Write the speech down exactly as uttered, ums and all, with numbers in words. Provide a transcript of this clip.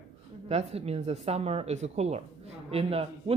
That means the summer is cooler. In the